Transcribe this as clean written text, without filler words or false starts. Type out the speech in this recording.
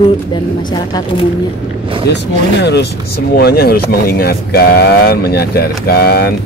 Dan masyarakat umumnya. Ya, semuanya harus mengingatkan, menyadarkan.